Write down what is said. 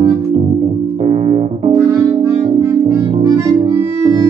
(no speech)